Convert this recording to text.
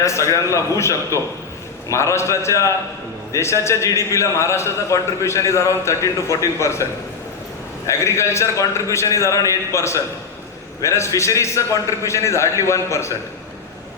या सगळ्यांना होऊ शकतो. महाराष्ट्राच्या, देशाच्या जीडीपीला महाराष्ट्राचं contribution is around 13 to 14%. Agriculture contribution is around 8%, whereas फिशरीजचं contribution is hardly 1%.